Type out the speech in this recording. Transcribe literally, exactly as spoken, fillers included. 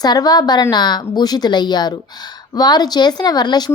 సర్వాభరణ భూషితులయ్యారు. వారు చేసిన వరలక్ష్మి.